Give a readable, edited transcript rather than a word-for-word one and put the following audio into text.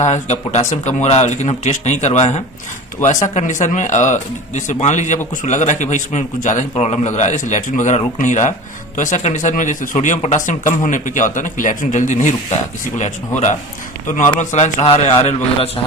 है या पोटासियम कम हो रहा है, लेकिन हम टेस्ट नहीं करवाए हैं, तो ऐसा कंडीशन में जैसे मान लीजिए आपको कुछ लग रहा है कि भाई इसमें कुछ ज़्यादा ही प्रॉब्लम लग रहा है, जैसे लैट्रिन वगैरह रुक नहीं रहा, तो ऐसा कंडीशन में जैसे सोडियम पोटासियम कम होने पे क्या होता है ना कि लैट्रिन जल्दी नहीं रुकता है, किसी को लैट्रिन हो रहा है तो नॉर्मल सलाइन चढ़ा रहे हैं, RL वगैरह चढ़ा।